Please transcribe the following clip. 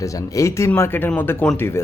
যান, এই তিন মার্কেটের মধ্যে কোনটি বেস্ট?